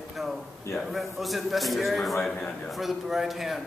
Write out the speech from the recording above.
No. Yeah. Was it bestiary? Fingers in my right hand, yeah. For the right hand.